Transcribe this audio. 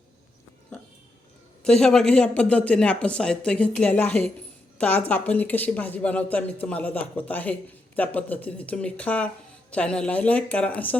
तर ह्या बघा, या पद्धतीने आपण साहित्य घेतलेलं आहे. तर आज आपण ही कशी भाजी बनवता मी तुम्हाला दाखवत आहे. त्या पद्धतीने तुम्ही खा, चॅनलला लाईक करा. असं.